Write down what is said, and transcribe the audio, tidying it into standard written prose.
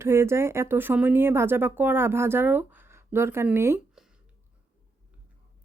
হয়ে যায়। এত সময় নিয়ে ভাজা বা কড়া ভাজারও দরকার নেই।